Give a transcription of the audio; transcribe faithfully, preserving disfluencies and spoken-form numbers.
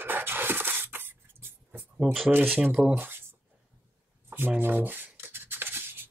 Looks very simple manual.